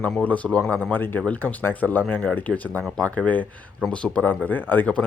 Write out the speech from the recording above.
நம்ம ஊரில் சொல்லுவாங்களா அந்த மாதிரி இங்கே welcome snacks எல்லாமே அங்கே அடுக்கி வச்சுருந்தாங்க. பார்க்கவே ரொம்ப சூப்பராக இருந்தது. அதுக்கப்புறம்.